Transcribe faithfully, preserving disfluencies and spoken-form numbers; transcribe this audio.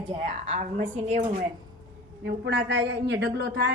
જાય. આ મશીન એવું હે ને ઉપણા થાય, અહીંયા ઢગલો થાય.